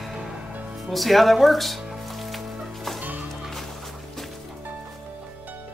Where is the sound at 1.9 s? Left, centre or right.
Centre.